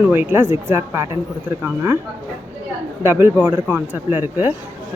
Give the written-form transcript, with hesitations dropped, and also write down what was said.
ஒயிட்டில் zigzag pattern கொடுத்துருக்காங்க. Double border கான்செப்டில் இருக்குது.